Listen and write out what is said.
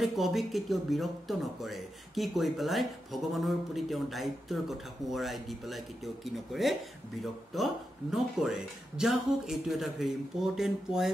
কবিক কেতিয়াও বিৰক্ত নকৰে। কি কৈ পেলাই? ভগৱানৰ প্ৰতি তেওঁৰ দায়িত্বৰ কথা সোঁৱৰাই দি পেলাই কেতিয়াও কি নকৰে? বিৰক্ত নকৰে। যা হওক, এইটো এটা very important poem.